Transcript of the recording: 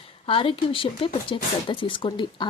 ఆరోగ్య విషయంపై ప్రత్యేక శ్రద్ధ తీసుకోండి.